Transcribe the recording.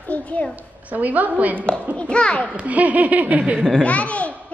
Me too. So we both win. We tied. Daddy.